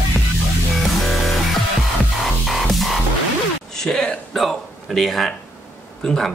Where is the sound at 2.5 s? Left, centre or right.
Centre.